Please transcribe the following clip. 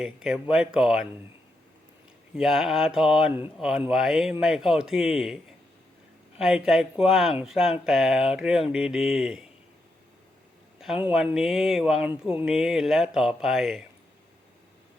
เก็บไว้ก่อน อย่าอาทรอ่อนไหวไม่เข้าที่ ให้ใจกว้างสร้างแต่เรื่องดีๆ ทั้งวันนี้วันพรุ่งนี้และต่อไป